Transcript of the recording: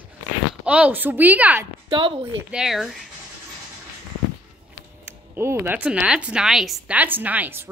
Oh, so we got double hit there. Oh, that's nice. That's nice.